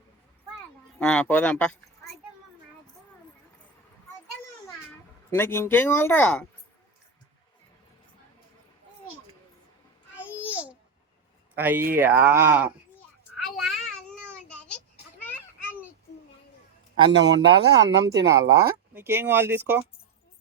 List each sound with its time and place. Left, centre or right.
0.9 s speech: centre
5.3 s speech: centre
10.2 s babbling: centre
11.5 s speech: centre
13.3 s child singing: centre
15.2 s children playing: centre
17.1 s speech: right
18.9 s speech: centre